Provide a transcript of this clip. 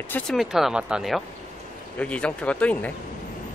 70m 남았다네요. 여기 이정표가 또 있네.